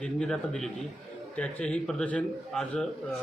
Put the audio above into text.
देणगी दाखल दिली होती, त्याचेही प्रदर्शन आज.